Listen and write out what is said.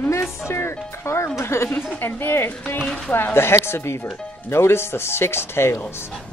Mr. Carbon. And there are three flowers. The Hexabeaver. Notice the six tails.